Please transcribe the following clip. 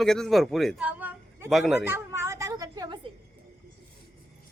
तालुक्यातच भरपूर आहेत. हा मग. बघणारे. मावळ तालुक्यात फेमस आहे.